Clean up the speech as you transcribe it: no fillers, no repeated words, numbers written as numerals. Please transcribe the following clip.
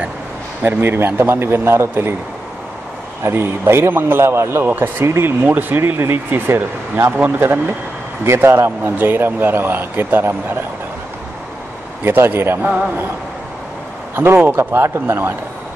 మరి మీరు ఎంతమంది విన్నారో తెలియదు. అది బైరమంగళ వాళ్ళు ఒక సీడీలు, 3 సీడీలు రిలీజ్ చేశారు, జ్ఞాపకం ఉంది కదండి. గీతారాం జయరామ్ గారు, గీతారాం గారు, గీతా జయరామ్. అందులో ఒక పాట ఉందన్నమాట.